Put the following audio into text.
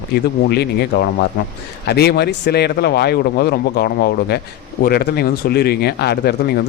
இது மூணுலேயும் நீங்கள் கவனமாக இருக்கணும். அதே மாதிரி சில இடத்துல வாய் விடும்போது ரொம்ப கவனமாக விடுங்க. ஒரு இடத்துல நீங்கள் வந்து சொல்லிடுவீங்க, அடுத்த இடத்துல நீங்கள் வந்து